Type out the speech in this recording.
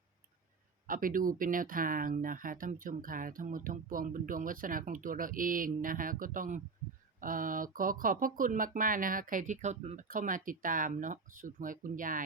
เอาไปดูเป็นแนวทางนะคะท่านผู้ชมคะทั้งหมดทั้งปวงบุญดวงวาสนาของตัวเราเองนะคะ ก็ต้อง ขอขอบพระคุณมาก ๆ นะคะ ใครที่เข้ามาติดตามเนาะสูตรหวยคุณยาย